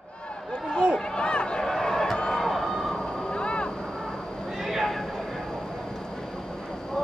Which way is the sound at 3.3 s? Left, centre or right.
Left.